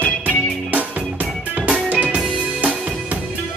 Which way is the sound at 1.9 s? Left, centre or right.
Right.